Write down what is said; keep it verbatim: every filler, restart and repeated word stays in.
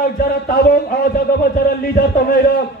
যারা তাবক o jaga যারা leader tongnai rok.